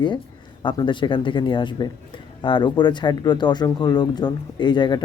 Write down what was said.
আপনাদের সেখান থেকে নিয়ে আসবে। আর উপরের সাইডগুলোতে অসংখ্য লোকজন এই জায়গাটা।